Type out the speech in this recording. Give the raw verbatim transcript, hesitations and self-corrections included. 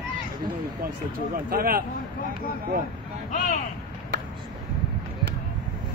Every one of these bunts led to a run. Timeout. Ball.